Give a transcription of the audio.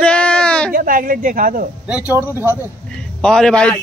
बैगलेट दिखा दो। देख चोट तो दिखा दे। अरे भाई।